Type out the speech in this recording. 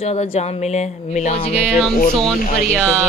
ज़्यादा जाम मिला पहुंच गए हम सोनप्रयाग।